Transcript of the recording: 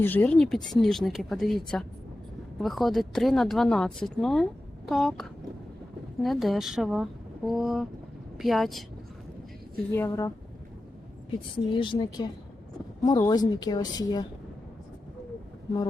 Жирні підсніжники, подивіться. Виходить 3 на 12. Ну, так, не дешево. По 5 євро. Підсніжники. Морозники ось є.